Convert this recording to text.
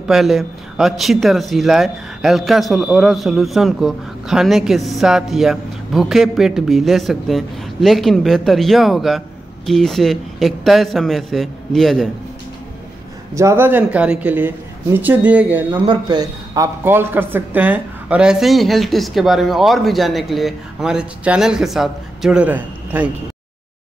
पहले अच्छी तरह से हिलाएं। अल्कासोल ओरल सॉल्यूशन को खाने के साथ या भूखे पेट भी ले सकते हैं, लेकिन बेहतर यह होगा कि इसे एक तय समय से लिया जाए। ज़्यादा जानकारी के लिए नीचे दिए गए नंबर पर आप कॉल कर सकते हैं और ऐसे ही हेल्थ टिप्स के बारे में और भी जानने के लिए हमारे चैनल के साथ जुड़े रहें। Thank you.